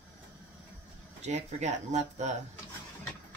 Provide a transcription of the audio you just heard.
Jack forgot and left the